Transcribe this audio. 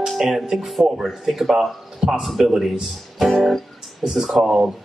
And think forward, think about the possibilities. This is called